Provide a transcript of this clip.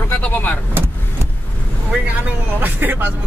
Roket apa, Mar? Kuwi anu apa sih pas.